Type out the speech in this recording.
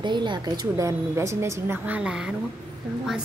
Đây là cái chủ đề mình vẽ trên đây chính là hoa lá đúng không? Đúng. Hoa.